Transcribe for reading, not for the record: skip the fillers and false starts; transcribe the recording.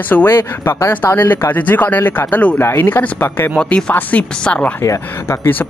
Suwe bakal setahun Liga 1 kok ning Liga 3. Nah, ini kan sebagai motivasi besar lah ya bagi.